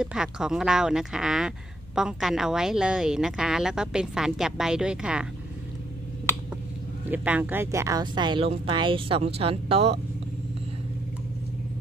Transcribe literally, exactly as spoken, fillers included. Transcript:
ผักของเรานะคะ ป้องกันเอาไว้เลยนะคะ แล้วก็เป็นสารจับใบด้วยค่ะ ยายปางก็จะเอาใส่ลงไปสองช้อนโต๊ะ